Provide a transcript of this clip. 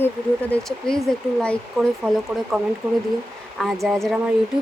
ভিডিওটা দেখছো, প্লিজ একটু লাইক করে, ফলো করে, কমেন্ট করে দিও। আর যারা যারা আমার ইউটিউব